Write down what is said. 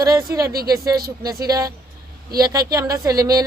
সিরা দিয়ে গেছে, শুকনো সিরা ইয়ে খাই কি আমরা ছেলে মেয়ে।